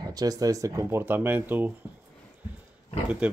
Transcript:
Acesta este comportamentul cu câteva.